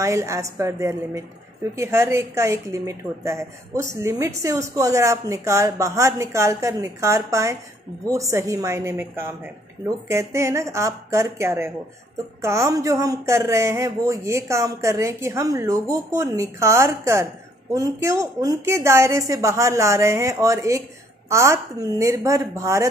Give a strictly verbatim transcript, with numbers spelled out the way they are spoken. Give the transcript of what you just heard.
As per their limit, क्योंकि हर एक का एक लिमिट होता है। उस लिमिट से उसको अगर आप निकाल बाहर निकाल कर निखार पाएँ, वो सही मायने में काम है। लोग कहते हैं ना, आप कर क्या रहे हो, तो काम जो हम कर रहे हैं वो ये काम कर रहे हैं कि हम लोगों को निखार कर उनके उनके दायरे से बाहर ला रहे हैं और एक आत्मनिर्भर भारत।